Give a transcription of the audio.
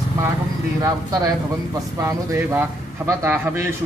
अस्माकं वीरा उत्तरे भवन्त्वस्मानुदेव हवता हवेषु।